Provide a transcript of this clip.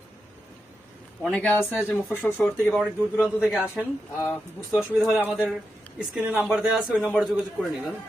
অনেকে আছে যে মফস্বল শহর থেকে বা অনেক দূর দূরান্ত থেকে আসেন, বুঝতে অসুবিধা হলে আমাদের স্ক্রিনে নাম্বার দেওয়া আছে, ওই নাম্বারে যোগাযোগ করে নেবেন।